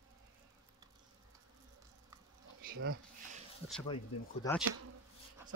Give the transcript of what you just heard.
Dobrze. No, trzeba im dymku dać.